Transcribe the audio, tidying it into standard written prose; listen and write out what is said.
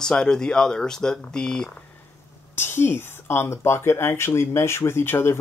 Side or the other, so that the teeth on the bucket actually mesh with each other.